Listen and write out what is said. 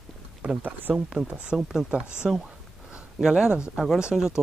Plantação, plantação, plantação. Galera, agora eu sei onde eu tô.